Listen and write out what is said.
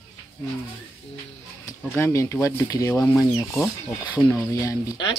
Ogambye nti waddukira ewa mwannyoko okufuna obuyambi. Anti.